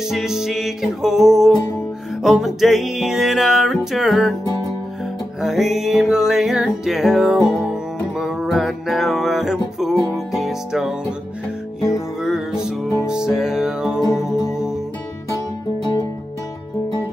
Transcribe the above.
She can hold on the day that I return. I aim to lay her down, but right now I am focused on the universal sound.